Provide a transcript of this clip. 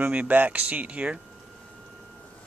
Roomy back seat here.